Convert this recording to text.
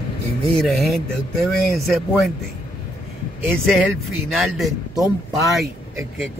Y mire, gente, usted ve ese puente. Ese es el final del Turnpike, el que